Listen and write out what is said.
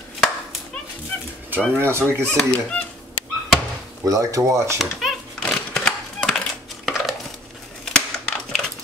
Turn around so we can see you. We like to watch you.